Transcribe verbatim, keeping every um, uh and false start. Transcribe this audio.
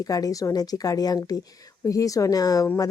काडी, सोन्याची काडी अंगठी ही सोन्या.